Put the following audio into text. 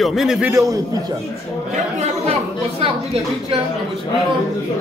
Mimi ni video, huyu picha. Kwa saa kupiga picha na mheshimiwa.